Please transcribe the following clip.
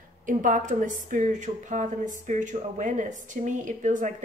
Embarked on this spiritual path and this spiritual awareness. To me, it feels like